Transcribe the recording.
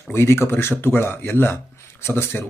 ವೈದಿಕ ಪರಿಷತ್ತುಗಳ ಎಲ್ಲ ಸದಸ್ಯರು.